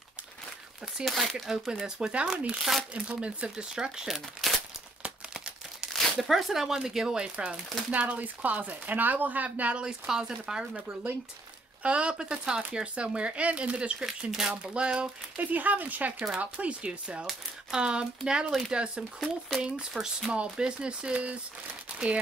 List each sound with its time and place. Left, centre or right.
1.0 s speech: centre
5.0 s crumpling: centre
6.1 s speech: centre
7.9 s speech: right
9.8 s speech: centre
11.8 s speech: centre
21.9 s crumpling: centre